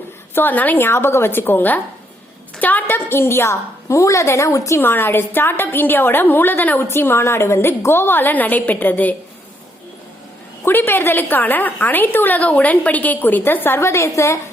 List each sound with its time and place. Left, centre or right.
0.3 s a woman's voice: left
4.8 s a woman's voice: left
10.7 s a woman's voice: left